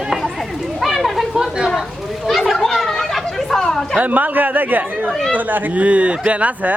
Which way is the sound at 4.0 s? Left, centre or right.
Right.